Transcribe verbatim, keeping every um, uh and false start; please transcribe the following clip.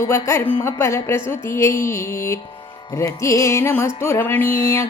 ಕರ್ಮ ಫಲಪ್ರಸೂತಿಯೈ ರತಿಯೇ ನಮಸ್ತು ರಮಣೀಯ.